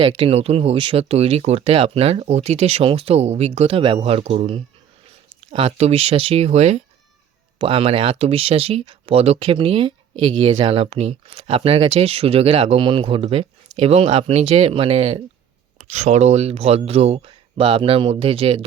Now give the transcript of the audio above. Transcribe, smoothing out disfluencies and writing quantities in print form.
একটি নতুন ভবিষ্যৎ তৈরি করতে আপনার অতীতের সমস্ত অভিজ্ঞতা ব্যবহার করুন। আত্মবিশ্বাসী হয়ে, মানে আত্মবিশ্বাসী পদক্ষেপ নিয়ে এগিয়ে যান আপনি। আপনার কাছে সুযোগের আগমন ঘটবে এবং আপনি যে মানে সরল, ভদ্র বা আপনার মধ্যে যে।